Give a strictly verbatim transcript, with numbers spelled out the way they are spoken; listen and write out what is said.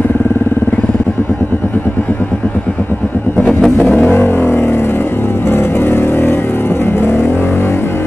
(no speech)